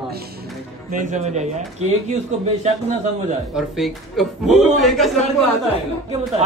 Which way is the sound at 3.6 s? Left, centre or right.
Centre.